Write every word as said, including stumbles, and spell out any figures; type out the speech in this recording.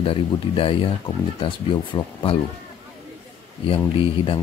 Dari budidaya komunitas Bioflok Palu yang dihidangkan.